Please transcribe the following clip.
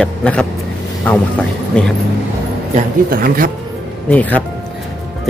นะครับ เอามาใส่นี่ครับ อย่างที่สามครับ นี่ครับ